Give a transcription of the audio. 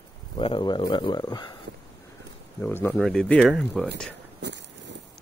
Well. There was nothing really there, but.